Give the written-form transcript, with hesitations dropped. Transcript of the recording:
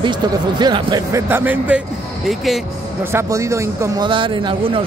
Visto que funciona perfectamente y que nos ha podido incomodar en algunos.